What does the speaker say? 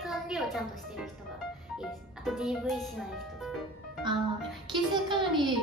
管理をちゃんとしてる人がいいです。あと DV しない人とか。ああ、金銭管理。